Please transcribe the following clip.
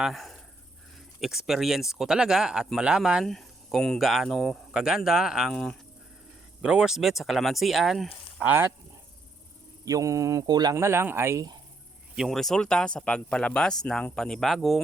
Ma-experience ko talaga at malaman kung gaano kaganda ang growers bed sa kalamansian, at yung kulang na lang ay yung resulta sa pagpalabas ng panibagong.